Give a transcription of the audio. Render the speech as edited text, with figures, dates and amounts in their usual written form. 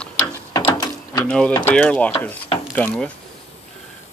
You know that the airlock is done with.